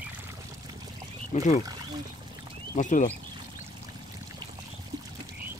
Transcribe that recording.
মিঠু, মাছ তুলে দাও।